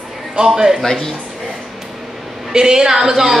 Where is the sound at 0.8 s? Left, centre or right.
Centre.